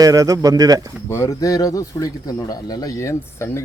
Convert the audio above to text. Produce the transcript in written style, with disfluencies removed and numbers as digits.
ಇರೋದು ಬಂದಿದೆ. ಬರದೇ ಇರೋದು ಸುಳಿಕಿತ್ತು ನೋಡು, ಅಲ್ಲೆಲ್ಲ ಏನು ಸಣ್ಣ.